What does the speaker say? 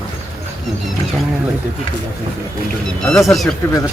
ಅದ sir, safety.